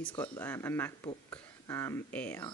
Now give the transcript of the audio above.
He's got a MacBook Air.